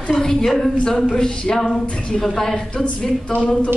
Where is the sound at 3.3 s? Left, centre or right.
Centre.